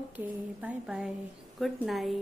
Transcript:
Okay, bye bye, good night.